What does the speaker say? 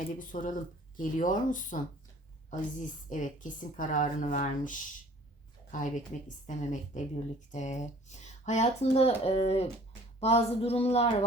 De bir soralım. Geliyor musun? Aziz, evet, kesin kararını vermiş. Kaybetmek istememekle birlikte. Hayatında bazı durumlar var.